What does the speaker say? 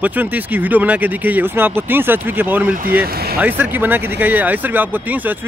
5530 की वीडियो बना के दिखाई है, उसमें आपको 300 HP की पावर मिलती है। आइसर की बना के दिखाई है, आइसर भी आपको 300 HP।